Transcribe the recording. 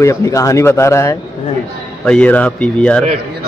कोई अपनी कहानी बता रहा है और ये रहा PVR।